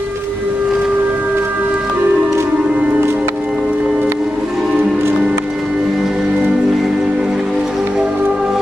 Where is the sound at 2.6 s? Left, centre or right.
Centre.